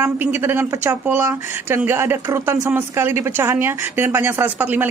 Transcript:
Ramping kita dengan pecah pola dan gak ada kerutan sama sekali di pecahannya dengan panjang 145.